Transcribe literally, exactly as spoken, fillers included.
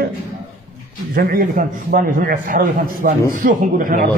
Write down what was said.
الجمعية اللي كانت في اسبانيا، الجمعية الصحراوية كانت في اسبانيا، الشيوخ نقولوا إحنا.